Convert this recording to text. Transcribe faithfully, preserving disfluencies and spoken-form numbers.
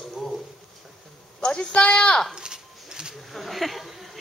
멋있어요.